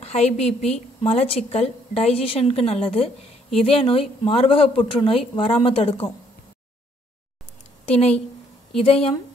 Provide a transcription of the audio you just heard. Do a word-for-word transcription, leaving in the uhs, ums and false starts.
High BP, மலச்சிக்கல், டைஜஷனுக்கு நல்லது. இதய நோய், மார்பக புற்றுநோய் வராமல் தடுக்கும். திணை இதயம்.